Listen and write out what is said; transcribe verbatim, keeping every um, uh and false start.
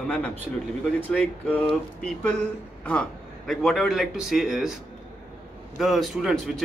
Ma'am, absolutely, because it's like uh, people, huh? Like what I would like to say is the students which.